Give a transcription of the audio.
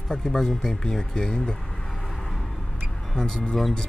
Ficar aqui mais um tempinho aqui ainda, antes do drone.